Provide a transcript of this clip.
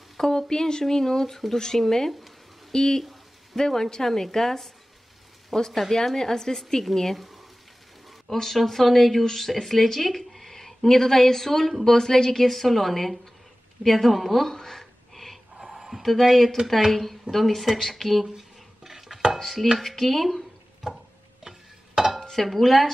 Koło 5 minut dusimy i wyłączamy gaz. Ostawiamy, aż wystygnie. Ostrząsony już śledzik. Nie dodaję sól, bo śledzik jest solony. Wiadomo. Dodaję tutaj do miseczki śliwki, cebula.